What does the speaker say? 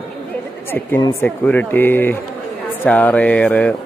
Check in security, Star Air.